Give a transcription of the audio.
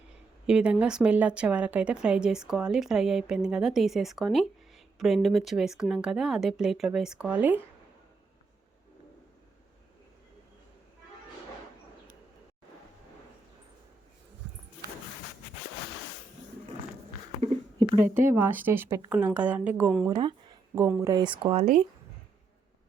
ఈ విధంగా స్మెల్ వచ్చే వరకు అయితే ఫ్రై చేసుకోవాలి. ఫ్రై అయిపోయింది కదా, తీసేసుకొని ఇప్పుడు ఎండుమిర్చి వేసుకున్నాం కదా, అదే ప్లేట్లో వేసుకోవాలి. ఇప్పుడైతే వాష్ చేసి పెట్టుకున్నాం కదండి గోంగూర వేసుకోవాలి.